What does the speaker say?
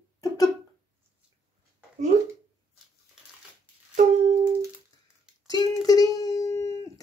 뚝뚝. 똥. 띵띠링.